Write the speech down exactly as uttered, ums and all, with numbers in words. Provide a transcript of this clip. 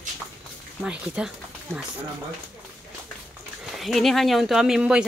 Mari kita masuk. Ini hanya untuk Amim Boy.